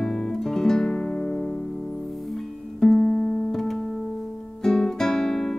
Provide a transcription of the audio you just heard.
(no speech)